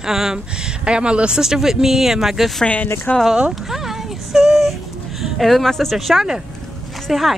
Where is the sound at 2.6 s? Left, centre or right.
Left.